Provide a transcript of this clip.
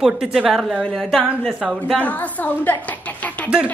പൊട്ടിച്ച വേറെ ലെവല്. ഇതാണല്ലേ സൗണ്ട്, ഇതാണ് സൗണ്ട്. ഇതൊരു.